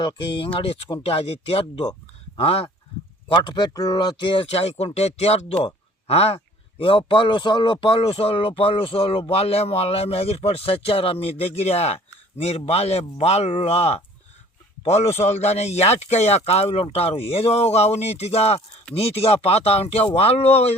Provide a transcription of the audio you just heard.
వాళ్ళకి ఇంగడించుకుంటే అది తీరదు. కొట్టపెట్టుల్లో చేయకుంటే తీరదు. ఏ పలుసోళ్ళు పలుసోళ్ళు పలుసోళ్ళు వాళ్ళేమో వాళ్ళేమో ఎగిరిపడి సచ్చారా మీ దగ్గర? మీరు బాలే బాళ్ళు పోలీసు వాళ్ళు దాన్ని యాటికయ్యా కావిలు ఉంటారు. ఏదో ఒక అవినీతిగా నీతిగా పోతా ఉంటే వాళ్ళు.